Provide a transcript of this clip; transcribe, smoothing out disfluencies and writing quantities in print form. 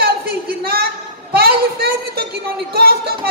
Ανθυγιεινά πάλι φέρνει το κοινωνικό.